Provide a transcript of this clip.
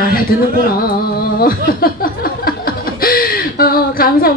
알아듣는구나. 감사합니다.